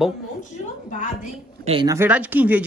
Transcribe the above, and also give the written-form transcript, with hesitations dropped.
Um monte de lambada, hein? É, na verdade quem veio de